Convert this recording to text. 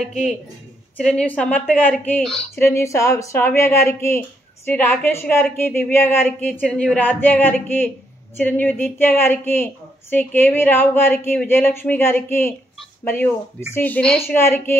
గారికి, చిరంజీవి సమర్థ గారికి, చిరంజీవి శ్రావ్య గారికి, శ్రీ రాకేష్ గారికి, దివ్య గారికి, చిరంజీవి రాధ్య గారికి, చిరంజీవి దీత్య గారికి, శ్రీ కేవి రావు గారికి, విజయలక్ష్మి గారికి మరియు శ్రీ దినేష్ గారికి.